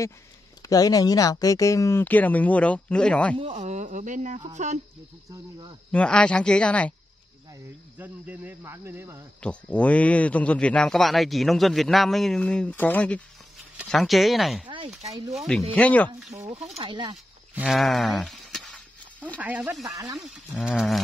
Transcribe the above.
Cái ấy này như nào? Cái kia là mình mua ở đâu? Lưỡi nó này. Mua ở bên Phúc Sơn. Nhưng mà ai sáng chế ra này? Dân bên đấy bán bên đấy mà. Trời ơi, nông dân Việt Nam các bạn ơi, chỉ nông dân Việt Nam mới có cái sáng chế này. Đây, cày luống đỉnh thế nhỉ? Bố không phải là không phải là vất vả lắm. À.